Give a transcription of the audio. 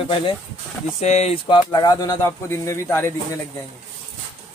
पहले, जिससे इसको आप लगा दो ना तो आपको दिन में भी तारे दिखने लग जाएंगे।